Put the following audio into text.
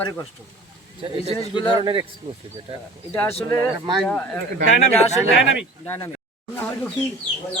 কষ্ট। এই জিনিসগুলো ধরনের এক্সপ্লোসিভ এটা? এটা আসলে ডাইনামিক। ডাইনামিক। হলো কি?